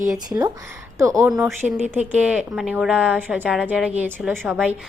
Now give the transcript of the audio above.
গিয়েছিল। তো ও নরসিংদী থেকে, মানে ওরা যারা যারা গিয়েছিল সবাই।